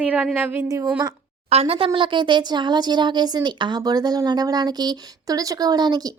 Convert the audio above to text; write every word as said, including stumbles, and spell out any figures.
అని నవ్వింది ఉమా. అన్నదమ్ములకైతే చాలా చిరాకేసింది ఆ బురదలో నడవడానికి, తుడుచుకోవడానికి.